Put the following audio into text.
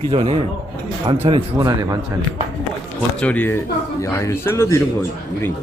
먹기 전에 반찬에 주문하네, 반찬에. 겉절이에, 야, 이거 샐러드 이런 거 우린.